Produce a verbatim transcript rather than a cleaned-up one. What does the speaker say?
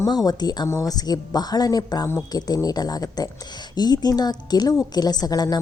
ಸೋಮಾವತಿ ಅಮಾವಾಸ್ಯೆಗೆ ಬಹಳನೇ ಪ್ರಾಮುಖ್ಯತೆ ನೀಡಲಾಗುತ್ತೆ. ಈ ದಿನ ಕೆಲವು ಕೆಲಸಗಳನ್ನು.